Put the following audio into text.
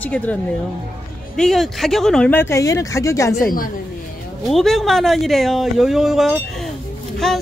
멋지게 들었네요. 근데 이거 가격은 얼마일까요? 얘는 가격이 안 써있네. 500만 원이에요. 500만 원이래요. 요거 한.